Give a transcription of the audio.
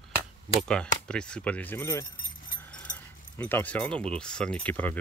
Бока присыпали землей. Но там все равно будут сорняки пробивать.